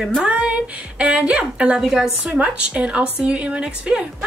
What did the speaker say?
Mine. And yeah, I love you guys so much, and I'll see you in my next video. Bye.